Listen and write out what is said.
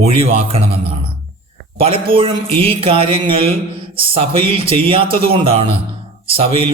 ഒഴിവാക്കണമെന്നാണ്. പലപ്പോഴും ഈ കാര്യങ്ങൾ സഭയിൽ ചെയ്യാത്തതുകൊണ്ടാണ് സഭയിൽ.